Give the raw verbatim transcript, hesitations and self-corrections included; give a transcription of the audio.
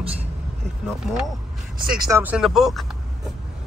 If not more. Six stamps in the book.